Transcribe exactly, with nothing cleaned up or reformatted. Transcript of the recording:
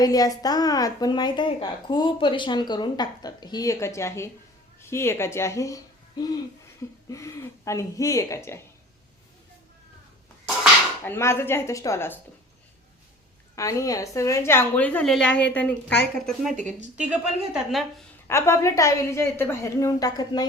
असतात, पण माहीत आहे का, खूप परेशान करून टाकतात. ही एकाची आहे, ही एकाची आहे आणि ही एकाची आहे. आणि माझं जे आहे ते स्टॉल असतो. आणि सगळ्यांची आंघोळी झालेल्या आहेत आणि काय करतात माहिती का, तिघं पण घेतात ना आपापल्या टावेली जे आहेत ते बाहेर नेऊन टाकत नाही.